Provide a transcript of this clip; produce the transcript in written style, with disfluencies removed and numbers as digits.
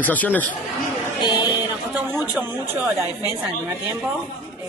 Sensaciones. Nos costó mucho, mucho la defensa en el primer tiempo.